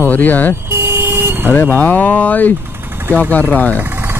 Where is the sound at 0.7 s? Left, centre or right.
Right.